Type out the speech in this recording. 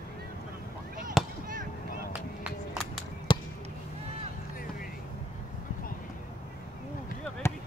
Ooh, yeah, baby.